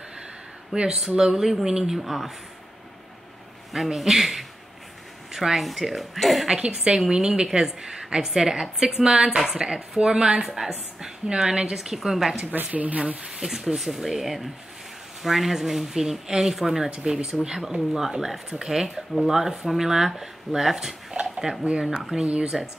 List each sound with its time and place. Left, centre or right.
0.7 s a woman's voice: right
1.1 s speech: centre
2.0 s a man's voice: centre
3.7 s a man's voice: centre
6.5 s a woman's voice: centre
12.6 s speech: right
13.4 s a man's voice: centre
22.5 s a man's voice: centre